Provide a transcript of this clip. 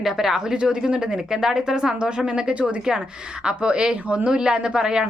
അപ്പൊ രാഹുൽ ചോദിക്കുന്നുണ്ട്, നിനക്കെന്താണ് ഇത്ര സന്തോഷം എന്നൊക്കെ ചോദിക്കുകയാണ്. അപ്പോൾ ഏയ് ഒന്നുമില്ല എന്ന് പറയാണ്.